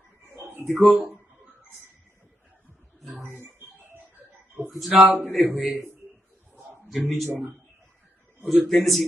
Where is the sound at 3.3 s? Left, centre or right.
Right.